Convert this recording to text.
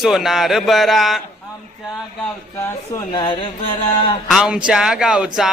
सोनार बरा. आमच्या गावचा सोनार बरा. आमच्या गावचा.